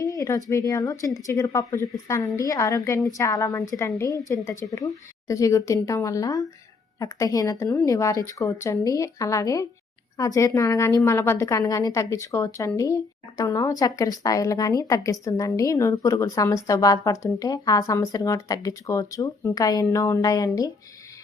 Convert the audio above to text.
ఈరోజు వీడియోలో చింత చిగురు పప్పు చూపిస్తానండి. ఆరోగ్యానికి చాలా మంచిదండి చింత చిగురు. చింత చిగురు తినటం వల్ల రక్తహీనతను నివారించుకోవచ్చండి. అలాగే అజీర్ణాన్ని కానీ మలబద్ధకాన్ని కానీ తగ్గించుకోవచ్చండి. రక్తంలో చక్కెర స్థాయిలు కానీ తగ్గిస్తుందండి. నులి పురుగుల సమస్యతో బాధపడుతుంటే ఆ సమస్యను కూడా తగ్గించుకోవచ్చు. ఇంకా ఎన్నో ఉన్నాయండి.